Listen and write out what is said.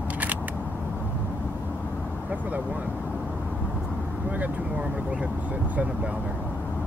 Except for that one. I got two more. I'm going to go ahead and send them down there.